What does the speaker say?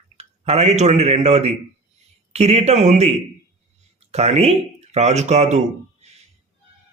అలాగే చూడండి రెండవది, కిరీటం ఉంది కానీ రాజు కాదు.